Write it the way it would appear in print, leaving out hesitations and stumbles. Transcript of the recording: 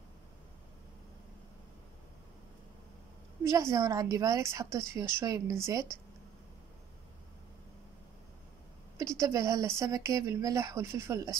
مجهزة هون عندي بايركس، حطيت فيه شوي من الزيت. بدي تبل هلا السمكة بالملح والفلفل الأسود.